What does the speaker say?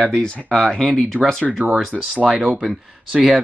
Have these handy dresser drawers that slide open so you have